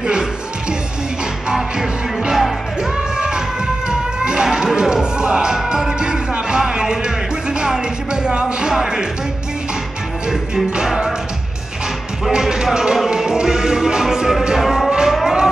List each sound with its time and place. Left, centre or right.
0.0 s music: right
1.5 s music: centre
10.3 s music: centre
12.3 s music: centre
14.9 s cattle: centre
15.2 s a sound: centre